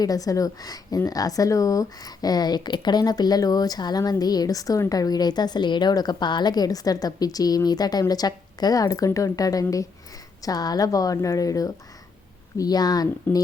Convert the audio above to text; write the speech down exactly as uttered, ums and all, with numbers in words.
వీడు అసలు అసలు ఎక్కడైనా పిల్లలు చాలామంది ఏడుస్తూ ఉంటారు, వీడైతే అసలు ఏడవడు, ఒక పాలకి ఏడుస్తాడు తప్పించి మిగతా టైంలో చక్కగా ఆడుకుంటూ ఉంటాడండి. చాలా బాగున్నాడు వీడు వియాన్.